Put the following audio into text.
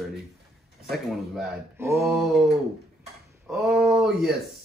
Already. The second one was bad. Oh, oh yes.